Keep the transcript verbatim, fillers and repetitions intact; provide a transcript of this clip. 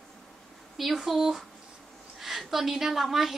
มีภู ตัวนี้น่ารักมาก